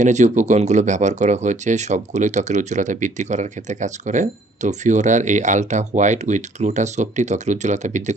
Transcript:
এখানে যে উপকরণগুলো ব্যবহার করা হয়েছে সবগুলোই ত্বকের উজ্জ্বলতা বৃদ্ধি করার ক্ষেত্রে কাজ করে। তো ফিওরার এই ultra white with গ্লুটা সোপটি ত্বকের উজ্জ্বলতা বৃদ্ধি।